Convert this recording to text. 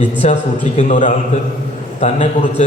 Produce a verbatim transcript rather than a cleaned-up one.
ഇച്ഛ സൂക്ഷിക്കുന്ന ഒരാൾക്ക് തന്നെക്കുറിച്ച്.